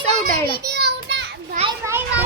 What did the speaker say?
ઉડાડ્યા. ભાઈ ભાઈ.